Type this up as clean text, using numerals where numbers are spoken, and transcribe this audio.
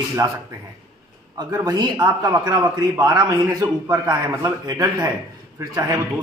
खिला सकते हैं। अगर वहीं आपका बकरा बकरी 12 महीने से ऊपर का है, मतलब एडल्ट है, फिर चाहे वो 2